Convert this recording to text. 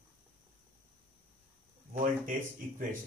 Voltage equation.